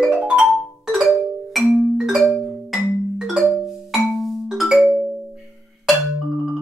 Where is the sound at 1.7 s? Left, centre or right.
Centre.